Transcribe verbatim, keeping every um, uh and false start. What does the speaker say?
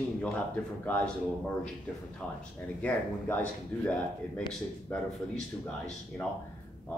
You'll have different guys that'll emerge at different times. And again, when guys can do that, it makes it better for these two guys, you know.